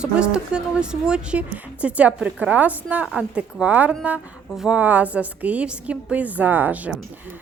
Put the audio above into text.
Особисто кинулись в очі, це ця прекрасна антикварна ваза з київським пейзажем.